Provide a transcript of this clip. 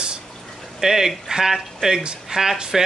Eggs hatch fast.